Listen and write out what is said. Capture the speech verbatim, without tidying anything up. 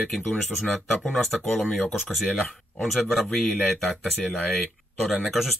Tunnistus näyttää punaista kolmio, koska siellä on sen verran viileitä, että siellä ei todennäköisesti.